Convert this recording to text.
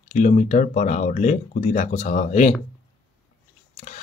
Kilometre पर आवरले कुदिरहेको छ है।